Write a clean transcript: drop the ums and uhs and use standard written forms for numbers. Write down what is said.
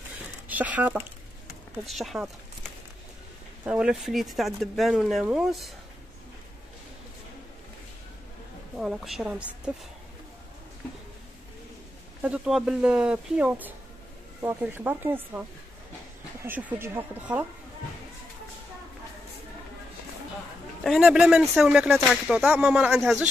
الشحاطه، هاد الشحاطه ها ولا الفليت تاع الدبان والناموس. voilà كلشي راه مستف. هادو طوابل pliantes، كاين الكبار كاين الصغار. نروحو نشوفو جهة أخرى. هنا بلا ما نساو الماكلة تاع القطوطه، ماما راه عندها زوج.